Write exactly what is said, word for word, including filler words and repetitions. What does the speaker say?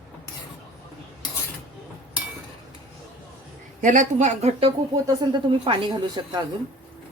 ह्याला तुम्हाला घट्ट खूप होत असेल तर तुम्ही पाणी घालू शकता अजून.